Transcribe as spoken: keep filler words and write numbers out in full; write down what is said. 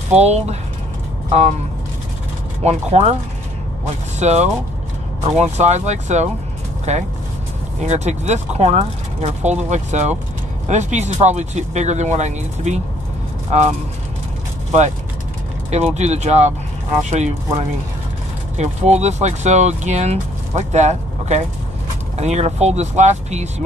Fold um, one corner like so, or one side like so, okay? And you're gonna take this corner, you're gonna fold it like so. And this piece is probably too bigger than what I need it to be, um, but it'll do the job, and I'll show you what I mean. You can fold this like so again, like that, okay? And then you're gonna fold this last piece. You